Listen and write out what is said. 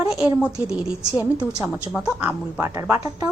এর মধ্যে দিয়ে দিচ্ছি আমি 2 চামচের মতো আমুল বাটার। বাটারটাও